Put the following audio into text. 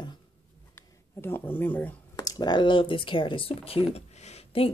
I don't remember, but I love this character. It's super cute. I think